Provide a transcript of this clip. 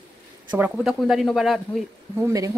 Ushobora kuba udakunda rino bara, ntumere.